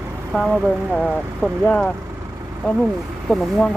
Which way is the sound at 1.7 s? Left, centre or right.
Left.